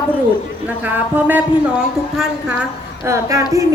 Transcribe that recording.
บุรุษนะคะพ่อแม่พี่น้องทุกท่านคะการที่